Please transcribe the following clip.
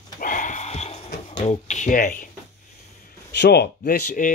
Okay, so this